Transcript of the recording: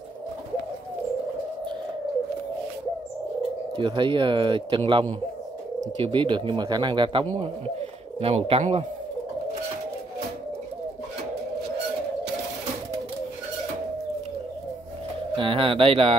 Chưa thấy chân lông, chưa biết được, nhưng mà khả năng ra trống, ra màu trắng quá. Đây là.